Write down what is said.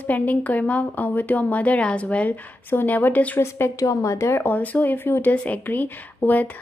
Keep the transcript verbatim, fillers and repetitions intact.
Spending karma uh, with your mother as well. So never disrespect your mother. Also, if you disagree with